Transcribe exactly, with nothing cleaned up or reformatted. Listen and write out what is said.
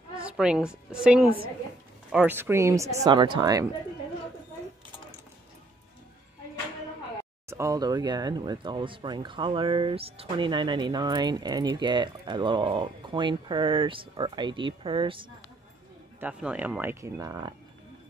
Springs sings or screams summertime. It's Aldo again with all the spring colors, twenty-nine ninety-nine, and you get a little coin purse or I D purse. Definitely am liking that.